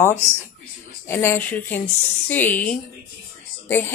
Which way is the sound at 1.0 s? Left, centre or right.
Centre.